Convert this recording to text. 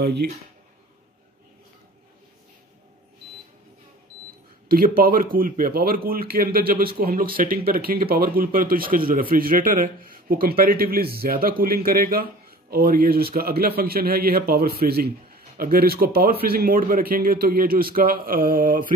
ये तो ये पावर कूल पे है। पावर कूल के अंदर जब इसको हम लोग सेटिंग पे रखेंगे पावर कूल पर, तो इसका जो रेफ्रिजरेटर है वो कंपैरेटिवली ज़्यादा कूलिंग करेगा। और ये जो इसका अगला फंक्शन है ये है पावर फ्रीजिंग। अगर इसको power freezing mode पर रखेंगे तो ये जो इसका